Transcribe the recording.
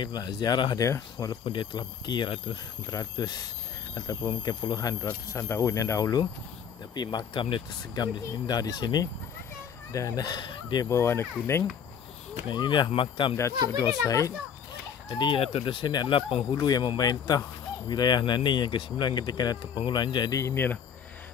Nak ziarah dia, walaupun dia telah pergi ratus beratus ataupun mungkin puluhan ratusan tahun yang dahulu, tapi makam dia tersegam indah di sini dan dia berwarna kuning. Dan inilah makam Datuk Dor Said. Jadi Datuk Dor Said ini adalah penghulu yang memerintah wilayah Naning yang ke-9 ketika Datuk Penghulu Anjak. Jadi inilah.